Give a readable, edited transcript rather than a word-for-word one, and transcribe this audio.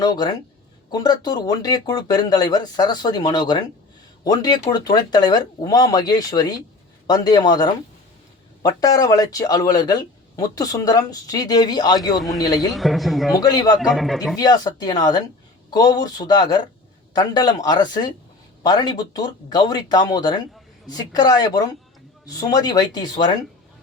மனோகரன், குன்றத்தூர் ஒன்றிய குழு பெருந்தலைவர் சரஸ்வதி மனோகரன், ஒன்றிய குழு துணைத் தலைவர் உமா மகேஸ்வரி வந்தே மாதரம், வட்டார வளர்ச்சி அலுவலர்கள் முத்துசுந்தரம், ஸ்ரீதேவி ஆகியோர் முன்னிலையில் முகலிவாக்கம் திவ்யா சத்தியநாதன், கோவூர் சுதாகர், தண்டலம் அரசு, பரணிபுத்தூர் கௌரி தாமோதரன், சிக்கராயபுரம் சுமதி வைத்தீஸ்வரன்,